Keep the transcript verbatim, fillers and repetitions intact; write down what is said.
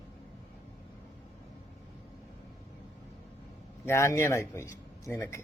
ഞാൻ അന്യനായിപ്പോയി നിനക്ക്.